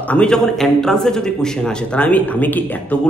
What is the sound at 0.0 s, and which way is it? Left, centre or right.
A man's voice, centre.